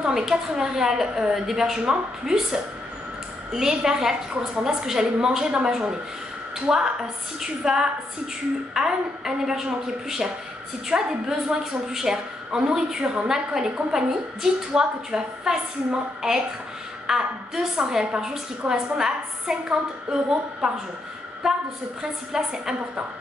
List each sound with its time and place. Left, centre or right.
0.0 s a woman's voice: centre
21.4 s a woman's voice: centre